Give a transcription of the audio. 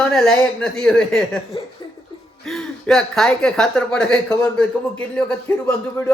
લાયક નથી હવે. એ ખાય કે ખાતર પડે કઈ ખબર નથી. કબુ કેટલી વખત ખીરું બાંધવું પડ્યું.